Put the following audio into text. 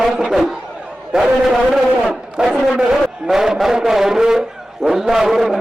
வாழ்த்துக்கள். எல்லா.